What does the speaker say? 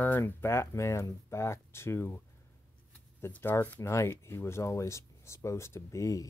Turn Batman back to the Dark Knight he was always supposed to be.